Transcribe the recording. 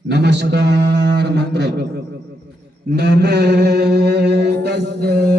नमस्कार मंत्र. नमो तस्स.